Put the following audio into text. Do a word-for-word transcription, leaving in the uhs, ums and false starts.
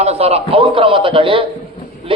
ಅನುಸಾರ ಅವನ ಕ್ರಮ ತಗೊಳ್ಳಿ.